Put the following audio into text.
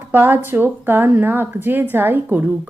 পা, চোখ, কান, নাক যে যাই করুক।